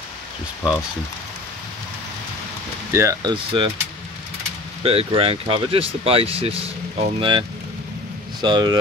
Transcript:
Just passing. Yeah, there's a bit of ground cover, just the basis on there, so